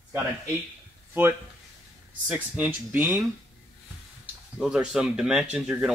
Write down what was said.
It's got an 8-foot 6-inch beam. Those are some dimensions you're going to